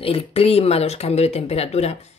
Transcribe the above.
El clima, los cambios de temperatura.